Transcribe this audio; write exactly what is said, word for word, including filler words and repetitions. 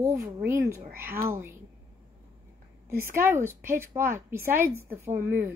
Wolverines were howling. The sky was pitch black besides the full moon.